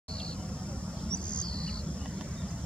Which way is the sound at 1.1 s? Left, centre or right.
Left.